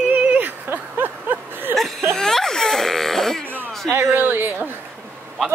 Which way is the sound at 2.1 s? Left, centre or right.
Centre.